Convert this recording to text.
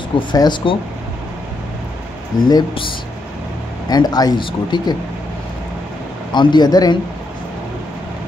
को, फेस को, lips and eyes को, ठीक है। On the other end.